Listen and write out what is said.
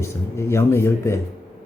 있어. 양면 10배.